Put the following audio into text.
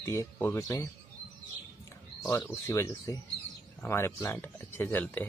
है कोविड में, और उसी वजह से हमारे प्लांट अच्छे चलते हैं।